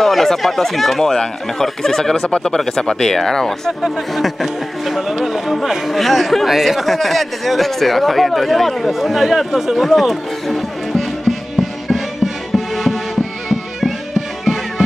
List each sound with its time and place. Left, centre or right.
0.0 s speech: centre
12.5 s music: centre